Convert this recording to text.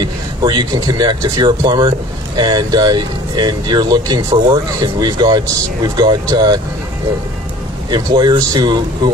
Where you can connect if you're a plumber and you're looking for work, and we've got employers who